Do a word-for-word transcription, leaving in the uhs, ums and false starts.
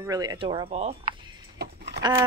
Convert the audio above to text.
Really adorable. Uh,